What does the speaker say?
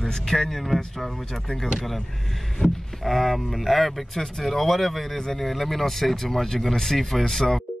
This Kenyan restaurant, which I think has got an Arabic twist to it, or whatever it is anyway. Let me not say too much. You're gonna see for yourself.